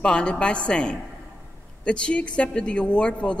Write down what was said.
Responded by saying that she accepted the award for